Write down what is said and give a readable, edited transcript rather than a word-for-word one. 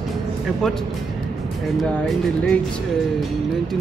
Airport. And in the late 19.